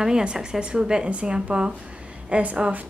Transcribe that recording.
A successful bet in Singapore as of